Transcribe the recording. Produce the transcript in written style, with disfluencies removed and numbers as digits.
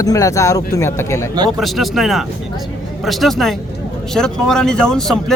मिळाचा आरोप तुम्ही आता केलाय. हो, प्रश्नच नाही ना, प्रश्नच नाही. शरद पवारांनी जाऊन संपले.